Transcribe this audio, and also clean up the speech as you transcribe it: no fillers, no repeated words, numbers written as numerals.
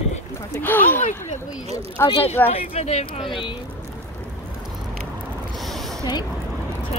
I'll open it for you. I'll take the rest. Open it for me. Okay.